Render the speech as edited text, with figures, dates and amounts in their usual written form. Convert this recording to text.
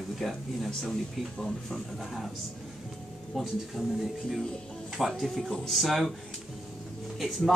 We get, you know, so many people on the front of the house wanting to come in, it can be quite difficult. So it's